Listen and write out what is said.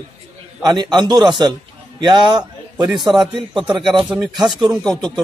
आणि अणदूर असेल, या परिसरातील पत्रकाराचं मी खास करून कौतुक करतो.